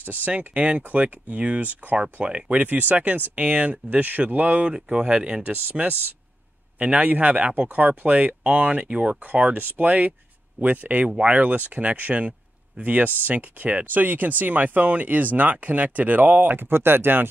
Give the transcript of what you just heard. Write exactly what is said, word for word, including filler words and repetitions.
To sync and click Use CarPlay. Wait a few seconds and this should load. Go ahead and dismiss. And now you have Apple CarPlay on your car display with a wireless connection via SyncKit. So you can see my phone is not connected at all. I can put that down.